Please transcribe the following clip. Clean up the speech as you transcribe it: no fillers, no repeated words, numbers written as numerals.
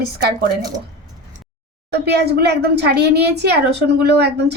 পরিষ্কার করে নেব। তো পেঁয়াজগুলো একদম ছাড়িয়ে নিয়েছি আর রসুনগুলোও একদম।